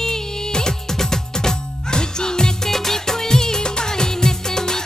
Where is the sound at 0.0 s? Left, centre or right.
Left.